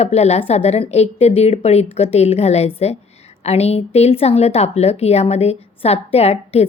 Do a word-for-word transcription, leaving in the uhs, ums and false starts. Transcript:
आपल्याला साधारण एक ते दीड पळी इतकं तेल घालायचं आहे आणि तेल चांगलं तापलं की यामध्ये सात ते आठ ठेच.